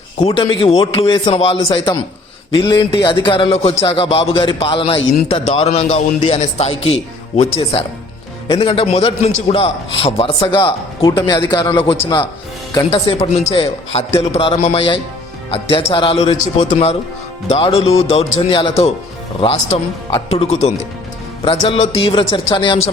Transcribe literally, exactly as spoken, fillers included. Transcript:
కూటమికి ఓట్లు వేసిన వాళ్ళు సైతం వీళ్ళేంటి అధికారంలోకి వచ్చాక బాబుగారి పాలన ఇంత దారుణంగా ఉంది అనే స్థాయికి వచ్చేశారు. ఎందుకంటే మొదటి నుంచి కూడా వరుసగా కూటమి అధికారంలోకి వచ్చిన గంట సేపటి నుంచే హత్యలు ప్రారంభమయ్యాయి, అత్యాచారాలు రెచ్చిపోతున్నారు, దాడులు దౌర్జన్యాలతో రాష్ట్రం అట్టుడుకుతుంది. ప్రజల్లో తీవ్ర చర్చనీయాంశం.